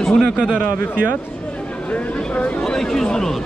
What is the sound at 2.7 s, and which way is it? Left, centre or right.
Speech, centre.